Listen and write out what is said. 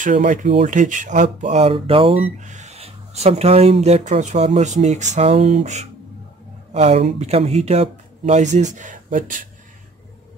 Might be voltage up or down. Sometimes that transformers make sound or become heat up noises, but